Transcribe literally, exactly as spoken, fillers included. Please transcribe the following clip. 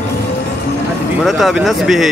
Murat abi, nasıl bir